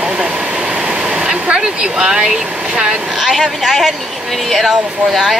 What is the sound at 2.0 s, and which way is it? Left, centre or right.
Speech, centre.